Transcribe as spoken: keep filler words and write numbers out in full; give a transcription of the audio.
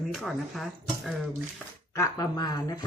นี้ก่อนนะคะ เอ่อกะประมาณนะคะ